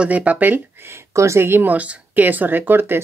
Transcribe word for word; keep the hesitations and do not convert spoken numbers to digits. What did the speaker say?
De papel conseguimos que esos recortes.